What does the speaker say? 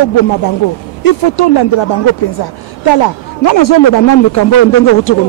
Toboma bango, il faut tolandela bango mpenza. Tala, nga nazoloba nanu likambo oyo ndenge outi.